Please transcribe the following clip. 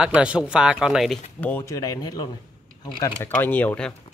Bác nào xông pha con này đi, bô chưa đen hết luôn này, không cần phải coi nhiều theo.